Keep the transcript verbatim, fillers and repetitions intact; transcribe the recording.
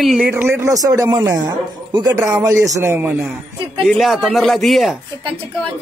Litre లీటర్లు వస్తాడు ఏమన్నా, ఊకే డ్రామాలు చేస్తున్నావు ఏమన్నా. ఇలా తొందరలా తీయ. చిక్క చిక్క.